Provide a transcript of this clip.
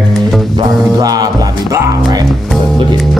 Blah, blah, blah, blah, blah, right? But look at.